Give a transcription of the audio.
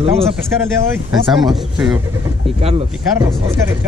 Vamos a pescar el día de hoy. Ahí estamos. Sí. Y Carlos. Y Carlos, Oscar y Carlos.